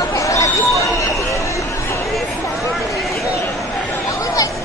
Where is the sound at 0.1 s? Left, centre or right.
Left.